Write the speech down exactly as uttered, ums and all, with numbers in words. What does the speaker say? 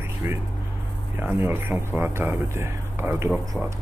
Gibi yanıyorsun Fuat abi de. Gardırop Fuat.